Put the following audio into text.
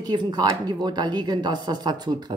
Karten, die wo da liegen, dass das dazu trifft.